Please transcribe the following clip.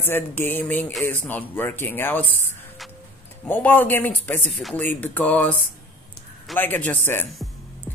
Said gaming is not working. I was mobile gaming specifically because, like I just said,